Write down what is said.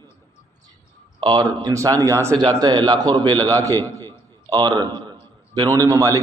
और इंसान यहाँ से जाता है लाखों रुपए लगा के और बैरून ममालिक।